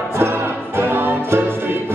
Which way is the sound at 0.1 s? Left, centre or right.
Right.